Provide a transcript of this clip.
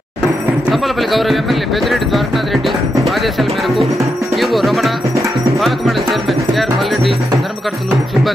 తంబళ్లపల్లి గౌరవ ఎమ్మెల్యే పెద్దిరెడ్డి ద్వారకనాథ్ రెడ్డి ఆదేశాల మేరకు ఈవో రమణ, పాలక మండలి చైర్మన్ కేఆర్ మల్రెడ్డి, ధర్మకర్తలు, సిబ్బంది.